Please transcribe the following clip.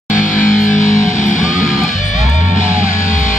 (no speech)